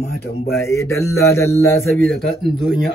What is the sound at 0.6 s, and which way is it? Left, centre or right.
Speech, centre.